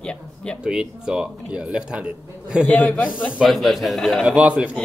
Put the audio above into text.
To eat. So yeah, left-handed. Yeah, we're both left-handed. Both left-handed, yeah. Both left.